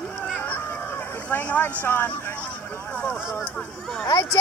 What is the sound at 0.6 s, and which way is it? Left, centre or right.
Hubbub, left.